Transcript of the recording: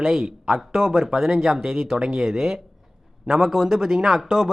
October 15ஆம் தேதி தொடங்கியது. நமக்கு வந்து பார்த்திங்கன்னா அக்டோபர்.